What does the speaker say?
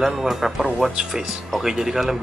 Wallpaper watch face. Oke, jadi kalian